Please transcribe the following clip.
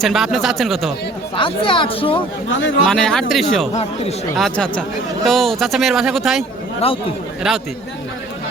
বা আপনি চাচ্ছেন কত? চাচ্ছে 800। মানে 3800। 3800। আচ্ছা আচ্ছা, তো চাচা মেয়ের বাসা কোথায়? রাউতি। রাউতি।